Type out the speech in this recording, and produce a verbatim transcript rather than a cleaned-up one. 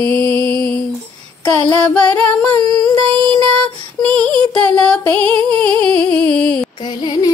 కలవరమందైన నీ తలపే. కలన.